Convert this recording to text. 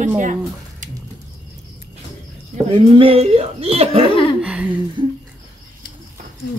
Mù. Mê mê.